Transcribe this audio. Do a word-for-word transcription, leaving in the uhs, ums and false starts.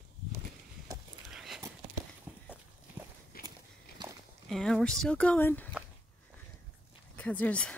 And we're still going because there's